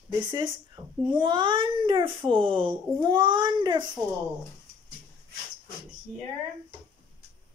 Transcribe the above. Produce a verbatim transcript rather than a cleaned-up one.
This is wonderful, wonderful. Let's put it here.